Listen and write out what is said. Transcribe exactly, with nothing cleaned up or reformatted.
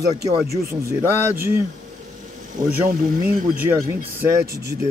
Aqui é o Adilson Ziradi. Hoje é um domingo, dia vinte e sete de dezembro.